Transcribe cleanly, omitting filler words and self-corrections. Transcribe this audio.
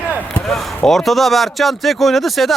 Ortada Berkcan tek oynadı. Sedat.